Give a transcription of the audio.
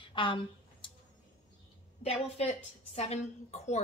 That will fit 7 quarts.